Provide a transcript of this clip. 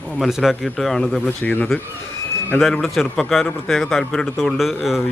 മനസ്സിലാക്കിയിട്ടാണ് ഇത് നമ്മൾ ചെയ്യുന്നത്. എന്തായാലും ഇവിടെ ചെറുപ്പക്കാർ പ്രത്യേക താല്പര്യം എടുത്തുകൊണ്ട്.